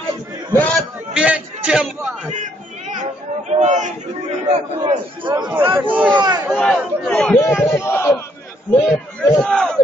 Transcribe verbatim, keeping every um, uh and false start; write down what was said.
Нас меньше, чем вас. Мы, мы.